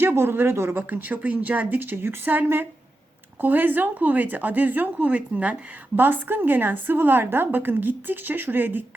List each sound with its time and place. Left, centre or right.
0.0 s a woman's voice: right
0.8 s speech: right
6.0 s a woman's voice: right